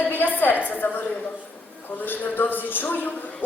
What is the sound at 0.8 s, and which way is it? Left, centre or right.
Speech, left.